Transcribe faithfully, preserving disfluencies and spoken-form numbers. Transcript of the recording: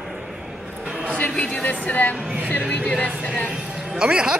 Should we do this to them? Should we do this to them? I mean, hot.